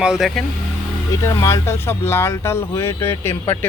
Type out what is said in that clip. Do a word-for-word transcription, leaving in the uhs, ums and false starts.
মাল দেখেন, এটার মালটাল সব লাল টাল হয়ে টয়ে টেম্পার।